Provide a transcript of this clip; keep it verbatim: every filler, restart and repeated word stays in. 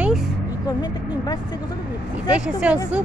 E comenta aqui embaixo se você gostou do vídeo. E deixa seu super.